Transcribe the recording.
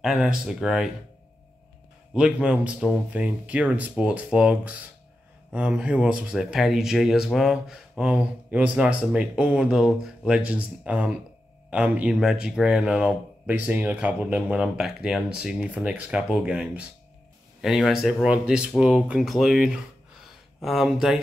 Anas the Great, Luke Melbourne Storm Fan, Kieran Sports Vlogs, who else was there? Patty G as well. Oh, it was nice to meet all the legends in Magic Round, and I'll be seeing a couple of them when I'm back down in Sydney for the next couple of games. Anyways, everyone, this will conclude day